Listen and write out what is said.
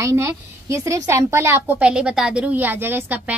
है। ये सिर्फ सैंपल है, आपको पहले ही बता दे रही हूँ। ये आ जाएगा इसका।